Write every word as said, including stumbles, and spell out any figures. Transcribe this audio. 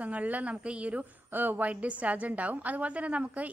ദിവസങ്ങളിൽ നമുക്ക് ഈ ഒരു വൈറ്റ് ഡിസ്ചാർജ് ഉണ്ടാവും. അതുപോലെ തന്നെ നമുക്ക്.